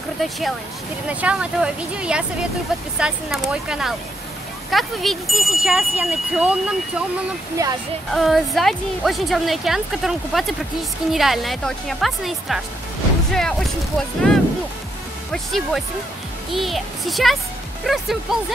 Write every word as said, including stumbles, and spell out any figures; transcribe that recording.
Крутой челлендж. Перед началом этого видео я советую подписаться на мой канал. Как вы видите, сейчас я на темном-темном пляже. Э, сзади очень темный океан, в котором купаться практически нереально. Это очень опасно и страшно. Уже очень поздно, ну, почти восемь. И сейчас просто выползаю.